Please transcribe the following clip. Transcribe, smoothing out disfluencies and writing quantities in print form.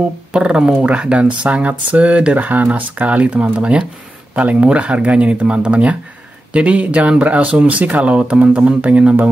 Super murah dan sangat sederhana sekali teman-teman ya. Paling murah harganya nih teman-teman ya. Jadi jangan berasumsi kalau teman-teman pengen membangun